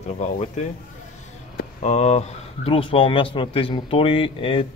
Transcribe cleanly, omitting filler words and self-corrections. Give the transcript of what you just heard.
Валовете. Друго слабо място на тези мотори е,